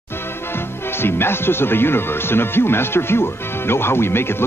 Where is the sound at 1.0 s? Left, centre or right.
Left.